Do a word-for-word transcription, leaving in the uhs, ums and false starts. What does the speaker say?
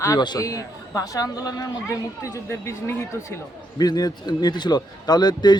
ভাষা। আর এই ভাষা আন্দোলনের মধ্যে মুক্তিযুদ্ধের বীজ নিহিত ছিল। বীজ নিয়ে নিতে ছিল। তাহলে তেইশ।